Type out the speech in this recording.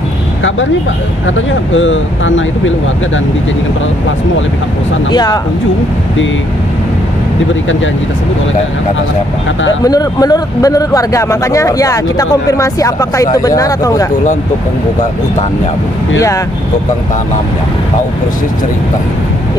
Kabarnya Pak, katanya tanah itu milik warga dan dijanjikan plasma oleh pihak perusahaan, namun tak kunjung diberikan janji tersebut oleh kata siapa? Menurut warga, makanya ya kita konfirmasi apakah itu benar atau enggak. Kebetulan tukang buka hutannya, Bu. Iya. Tukang tanamnya, tahu persis cerita itu.